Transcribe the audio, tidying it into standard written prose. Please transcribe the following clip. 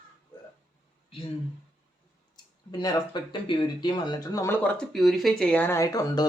പിന്നെ റെസ്പെക്റ്റും പ്യൂരിറ്റിയും വന്നിട്ടുണ്ട്. നമ്മൾ കുറച്ച് പ്യൂരിഫൈ ചെയ്യാനായിട്ടുണ്ട്.